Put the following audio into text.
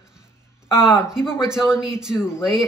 People were telling me to lay it